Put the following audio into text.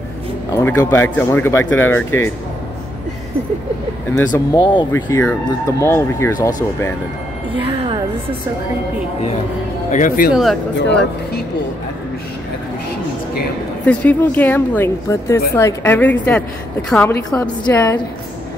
I want to go back to that arcade. And there's a mall over here. The mall over here is also abandoned. Yeah, this is so creepy. Yeah. I got a feeling. Let's go look. There are people at the machines gambling. There's people gambling, but there's like everything's dead. The comedy club's dead.